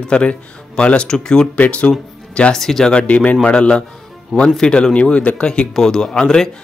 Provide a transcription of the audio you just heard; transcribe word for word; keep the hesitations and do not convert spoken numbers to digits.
ಇರ್ತಾರೆ. ಭಾಳಷ್ಟು cute pets, ಜಾಸ್ತಿ ಜಾಗ ಡಿಮ್ಯಾಂಡ್ ಮಾಡಲ್ಲ. ಒನ್ ಫೀಟಲ್ಲೂ ನೀವು ಇದಕ್ಕೆ ಹಿಗ್ಬೋದು. ಅಂದರೆ.